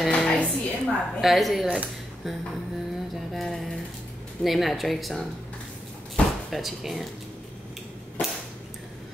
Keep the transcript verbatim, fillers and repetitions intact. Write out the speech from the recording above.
Icy in my veins. Icy like. Name that Drake song. But you can't.